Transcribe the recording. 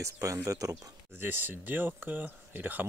Из ПНД труб. Здесь сиделка или хомут.